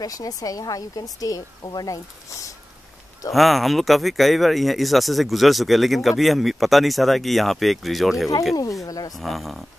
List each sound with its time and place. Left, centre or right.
0.0 s speech: left
2.2 s speech: left
3.3 s speech: centre
8.8 s wild animals: left
9.1 s speech: centre